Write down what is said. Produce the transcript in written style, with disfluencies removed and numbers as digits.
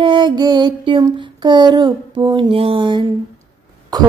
അഴകേറ്റും കറുപ്പു ഞാൻ.